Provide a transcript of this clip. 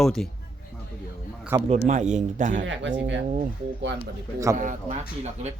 ติ มาผู้เดียวมา ขับรถมาเองอีกต่างหาก ที่แรกว่าสิแวะ โอ้ ปู่ก่อน บัดนี้ปู่ ครับ มาที่เราก็เลย